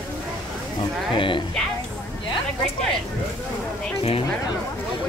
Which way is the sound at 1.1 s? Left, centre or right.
Left.